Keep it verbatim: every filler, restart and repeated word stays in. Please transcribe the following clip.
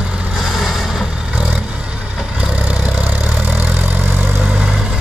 (no speech)